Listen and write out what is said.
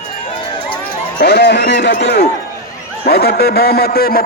హోరాహోరీ జతలు. మొదటి బహుమతి.